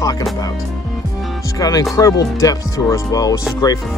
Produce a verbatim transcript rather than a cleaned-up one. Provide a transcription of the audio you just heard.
Talking about. She's got an incredible depth to her as well, which is great for